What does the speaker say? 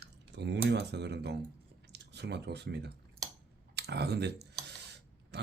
또 눈이 와서 그런 동 술맛 좋습니다. 아, 근데.